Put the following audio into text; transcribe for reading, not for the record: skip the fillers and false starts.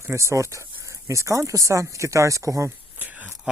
Сорт міскантуса китайського.